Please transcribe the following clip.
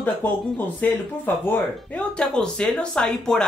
Com algum conselho, por favor? Eu te aconselho a sair por